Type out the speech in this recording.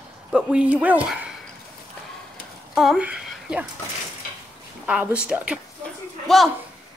But we will. Yeah. I was stuck. Well,